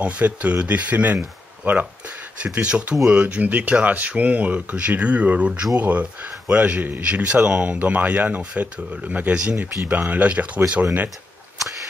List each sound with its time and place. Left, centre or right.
0.0 s speech: right
9.8 s speech: right